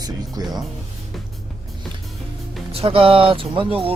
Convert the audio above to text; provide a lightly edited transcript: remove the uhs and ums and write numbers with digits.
수 있고요. 차가 전반적으로.